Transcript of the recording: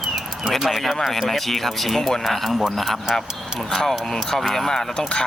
ตัว H ไหนครับตัว H ไหนชี้ครับ อยู่ข้างบนนะ ข้างบนนะครับ ครับหมุนเข้าหมุนเข้าไปเยอะมากเราต้องค